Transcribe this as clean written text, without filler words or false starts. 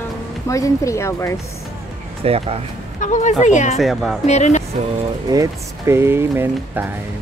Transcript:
More than 3 hours. Saya ka? Ako masaya. Ako, masaya ba ako? Meron na. So, it's payment time.